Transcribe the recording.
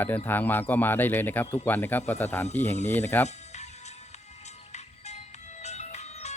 เดินทางมาก็มาได้เลยนะครับ ทุกวันนะครับกับสถานที่แห่งนี้นะครับ